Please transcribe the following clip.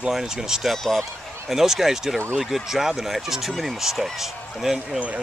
Line is going to step up. And those guys did a really good job tonight. Just too many mistakes. And then, you know,